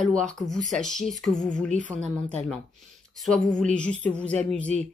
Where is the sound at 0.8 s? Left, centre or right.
Centre.